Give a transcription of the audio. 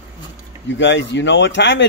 You guys, you know what time it